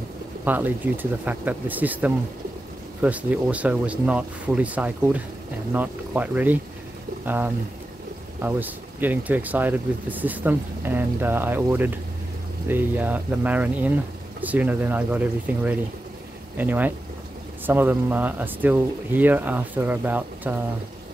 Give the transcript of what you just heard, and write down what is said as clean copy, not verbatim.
Partly due to the fact that the system firstly also was not fully cycled and not quite ready. I was getting too excited with the system, and I ordered the Marron in sooner than I got everything ready. Anyway, some of them are still here after about